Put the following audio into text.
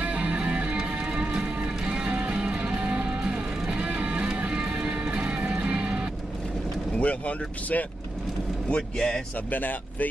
We're 100% wood gas. I've been out